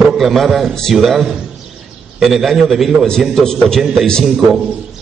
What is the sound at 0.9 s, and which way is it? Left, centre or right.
A man's voice, centre.